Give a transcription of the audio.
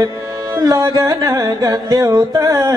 लगन गन्देउ त।